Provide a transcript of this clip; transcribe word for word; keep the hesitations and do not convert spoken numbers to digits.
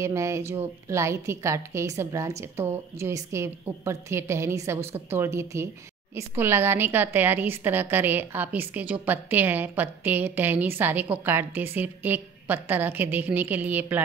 मैं जो लाई थी काट के ये सब ब्रांच, तो जो इसके ऊपर थे टहनी सब उसको तोड़ दी थी। इसको लगाने का तैयारी इस तरह करें आप, इसके जो पत्ते हैं, पत्ते टहनी सारे को काट दे, सिर्फ एक पत्ता रखे देखने के लिए प्लांट।